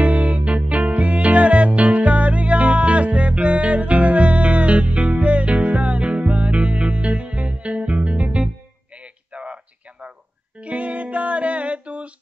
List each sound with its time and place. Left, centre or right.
0.0 s music: right
9.3 s a sound: right
10.6 s music: right